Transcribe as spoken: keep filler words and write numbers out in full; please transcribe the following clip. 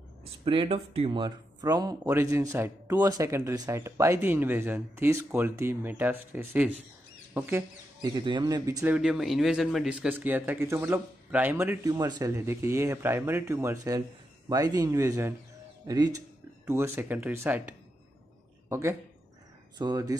Spread of tumor from origin site to a secondary site by the invasion, this called the metastasis. Okay, देखिए तो हमने पिछले video में invasion में discuss किया था कि जो मतलब primary tumour cell है, देखिए ये है primary tumor cell, by the invasion reach to a secondary site. Okay, so this.